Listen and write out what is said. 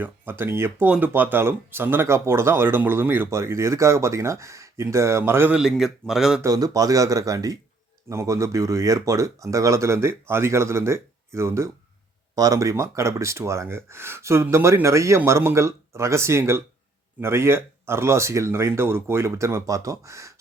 மற்ற நீங்கள் எப்போ வந்து பார்த்தாலும் சந்தன காப்போடு தான் வருடம் முழுவதுமே இருப்பார். இது எதுக்காக பார்த்தீங்கன்னா, இந்த மரகதத்தை வந்து பாதுகாக்கிறக்காண்டி நமக்கு வந்து இப்படி ஒரு ஏற்பாடு அந்த காலத்துலேருந்தே, ஆதி காலத்துலேருந்தே இது வந்து பாரம்பரியமாக கடைபிடிச்சிட்டு வராங்க. ஸோ இந்த மாதிரி நிறைய மர்மங்கள், ரகசியங்கள், நிறைய அருளாசிகள் நிறைந்த ஒரு கோயிலை பற்றி நம்ம பார்த்தோம்.